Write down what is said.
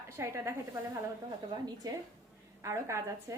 শাড়িটা দেখাতে পারলে ভালো হতো, হয়তো বা নিচে আরো কাজ আছে।